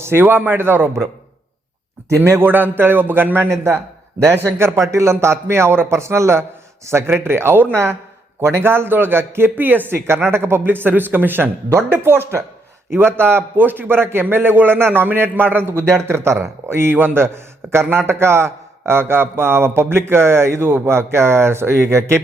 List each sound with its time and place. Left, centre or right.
0.0 s a man's voice: right
2.0 s a man's voice: right
2.4 s a man's voice: right
3.5 s a man's voice: right